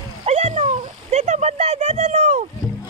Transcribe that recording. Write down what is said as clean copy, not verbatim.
Ayan o. Dito banda, dito no.